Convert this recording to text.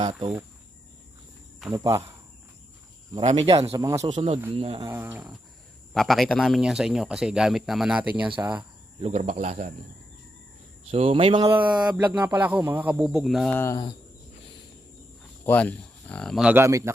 Plato. Ano pa? Marami dyan sa mga susunod na papakita namin yan sa inyo kasi gamit naman natin yan sa lugar baklasan. So may mga vlog nga pala ako, mga kabubog na kuan, mga gamit na.